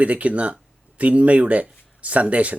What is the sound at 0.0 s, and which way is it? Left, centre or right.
A man's voice, right.